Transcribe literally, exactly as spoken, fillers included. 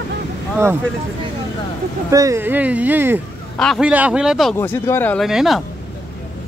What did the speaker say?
त्यही यही यही आफैले आफैलाई त घोषित गरे होला नि, होइन?